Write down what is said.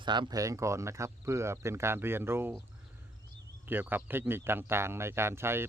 3 แผงก่อนนะครับ เพื่อเป็นการเรียนรู้ เกี่ยวกับเทคนิคต่างๆ ในการใช้